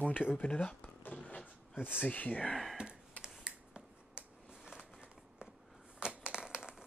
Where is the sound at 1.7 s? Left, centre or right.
Left.